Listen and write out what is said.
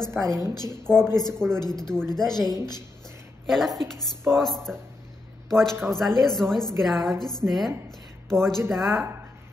Transparente, cobre esse colorido do olho da gente, ela fica exposta. Pode causar lesões graves, né? Pode dar.